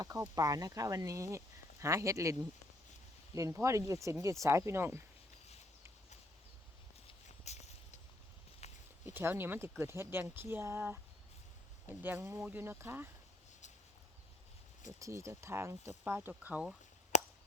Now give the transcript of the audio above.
เข้าป่านะคะ วันนี้หาเห็ดเล่น เล่นพ่อได้ยืดเส้นยืดสายพี่น้อง ที่แถวนี้มันจะเกิดเห็ดแดงเคีย เห็ดแดงมูอยู่นะคะ เจ้าที่เจ้าทางเจ้าป่าเจ้าเขา